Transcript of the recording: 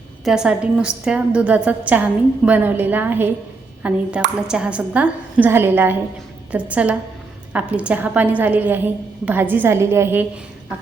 त्यासाठी नुसत्या दुधाचा चहा मी बनवलेला आहे आणि इथं आपला चहासुद्धा झालेला आहे. तर चला, आपली चहा पाणी झालेली आहे, भाजी झालेली आहे.